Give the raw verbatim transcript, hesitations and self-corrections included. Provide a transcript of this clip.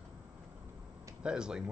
That is like